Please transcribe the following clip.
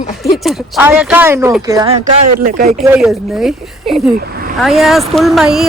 Teacher. અહીંયા કાંઈ નો કે, અહીંયા કાંઈ એટલે કાંઈ કે જ નહીં. અહીંયા સ્કૂલમાં ઈ.